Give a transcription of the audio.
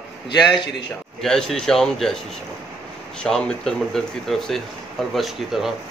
जय श्री श्याम। जय श्री श्याम, जय श्री श्याम। श्याम मित्र मंडल की तरफ से हर वर्ष की तरह।